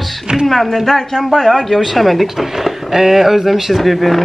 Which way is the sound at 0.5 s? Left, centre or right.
Centre.